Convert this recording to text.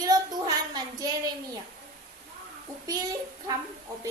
Ndilo Tuhan man Jeremia, "Kupilih kam ope.